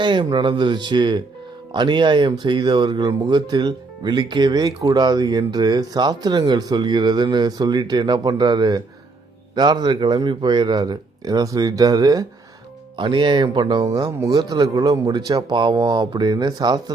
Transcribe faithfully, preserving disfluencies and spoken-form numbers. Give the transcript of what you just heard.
அநியாயம் நடந்துருச்சு, அநியாயம் செய்தவர்கள் முகத்தில் விழிக்கவே கூடாது என்று சாஸ்திரங்கள் சொல்கிறதுன்னு சொல்லிட்டு என்ன பண்றாரு, நாரதர் கிளம்பி போயிடுறாரு. என்ன சொல்லிட்டாரு, அநியாயம் பண்ணவங்க முகத்துல கூட முடிச்சா பாவம் அப்படின்னு சாஸ்திர.